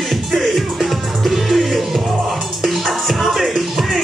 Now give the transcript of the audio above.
Nuclear war, atomic.